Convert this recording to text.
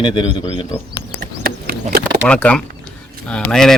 தெரிவித்துக் கொள்கின்றோம். வணக்கம். நயனை.